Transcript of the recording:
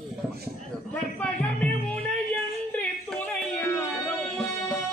கற்பகமே உனையன்றி துணையாரம்மா.